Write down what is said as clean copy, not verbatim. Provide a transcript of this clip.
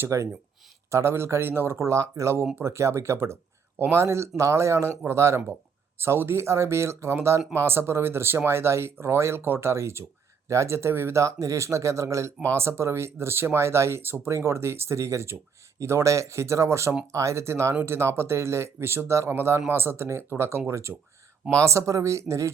കഴിഞ്ഞു. തടവിൽ കഴിയുന്നവർക്കുള്ള ഇളവും പ്രഖ്യാപിക്കപ്പെടും. ഒമാനിൽ നാളെയാണ് വ്രതാരംഭം. സൗദി അറേബ്യയിൽ റമദാൻ മാസപ്പിറവി ദൃശ്യമായതായി റോയൽ കോർട്ട് അറിയിച്ചു. രാജ്യത്തെ വിവിധ നിരീക്ഷണ കേന്ദ്രങ്ങളിൽ മാസപ്പിറവി ദൃശ്യമായതായി സുപ്രീം കോടതി സ്ഥിരീകരിച്ചു. ഇതോടെ ഹിജ്റ വർഷം 1447-ലെ വിശുദ്ധ റമദാൻ മാസത്തിന് തുടക്കം കുറിച്ചു. മാസപ്പിറവി.